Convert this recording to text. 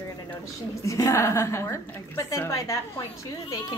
You're going to notice she needs to be more. But then by that point too, they can.